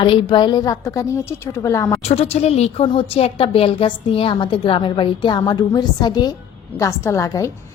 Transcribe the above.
আর এই বেলের আত্মকাহিনী হচ্ছে ছোটবেলা আমার ছোট ছেলে লিখন হচ্ছে একটা বেল গাছ নিয়ে আমাদের গ্রামের বাড়িতে আমার রুমের সাইডে গাছটা লাগাই।